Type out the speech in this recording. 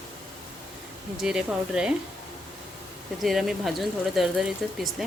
हे जिरे पावडर आहे, ते जिरं मी भाजून थोडं दरदरीचंच पिसले.